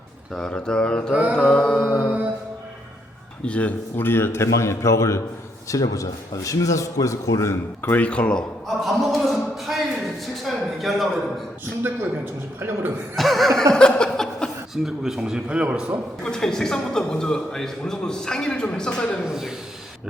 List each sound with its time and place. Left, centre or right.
0.3 s a man's voice: centre
3.4 s a man's voice: left
4.5 s a man's voice: left
5.6 s a man's voice: left
7.8 s speech: left
8.6 s a sound: centre
11.8 s a sound: right
13.1 s chuckle: centre
13.7 s a sound: centre
14.8 s a man's voice: centre
16.2 s a man's voice: centre
19.3 s a man's voice: centre